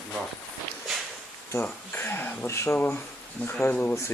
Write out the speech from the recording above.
Так, Варшава Михайло Васильович.